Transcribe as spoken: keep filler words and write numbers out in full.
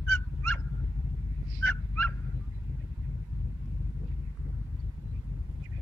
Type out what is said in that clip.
(no speech)